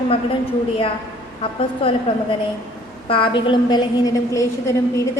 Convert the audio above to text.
മകുടം ചൂടിയ അപ്പസ്തോല പ്രമുഖനെ, പാപികളും ബലഹീനരും ക്ലേശിതരും പീഡിതരുമായ.